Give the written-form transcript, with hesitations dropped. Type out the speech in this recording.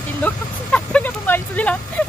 Tindog. Nga pamain sila.